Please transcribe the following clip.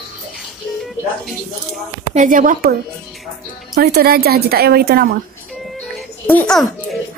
Darjah berapa? Bagi tahu darjah je, tak payah bagi tahu nama.